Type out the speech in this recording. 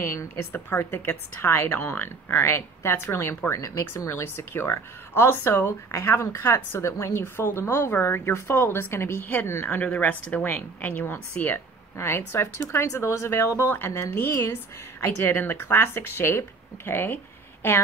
Is the part that gets tied on, all right? That's really important. It makes them really secure. Also, I have them cut so that when you fold them over, your fold is going to be hidden under the rest of the wing and you won't see it, all right? So I have two kinds of those available, and then these I did in the classic shape, okay? And